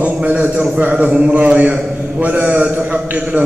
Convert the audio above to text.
اللهم لا ترفع لهم راية ولا تحقق لهم.